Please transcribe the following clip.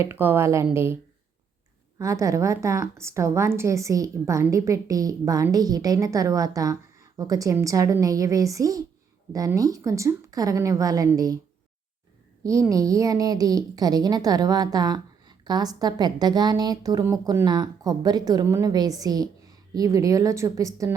పెట్టుకోవాలండి. ఆ తర్వాత స్టవ్ ఆన్ చేసి బాండీ పెట్టి, బాండీ హీట్ అయిన తరువాత ఒక చెంచాడు నెయ్యి వేసి దాన్ని కొంచెం కరగనివ్వాలండి. ఈ నెయ్యి అనేది కరిగిన తరువాత కాస్త పెద్దగానే తురుముకున్న కొబ్బరి తురుమును వేసి ఈ వీడియోలో చూపిస్తున్న.